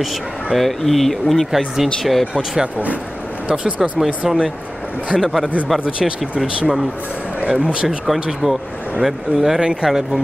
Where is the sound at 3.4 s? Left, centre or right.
Right.